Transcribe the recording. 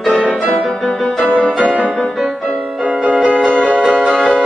(no speech)